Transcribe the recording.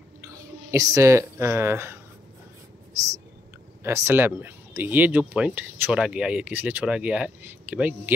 इस स्लैब में। तो ये जो पॉइंट छोड़ा गया, ये किस लिए छोड़ा गया है कि भाई।